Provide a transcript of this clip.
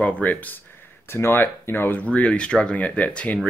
12 reps. Tonight, you know, I was really struggling at that 10